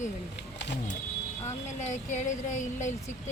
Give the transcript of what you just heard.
ಹೇಳಿದ್ರು. ಆಮೇಲೆ ಕೇಳಿದರೆ, ಇಲ್ಲ, ಇಲ್ಲಿ ಸಿಗ್ತಾ.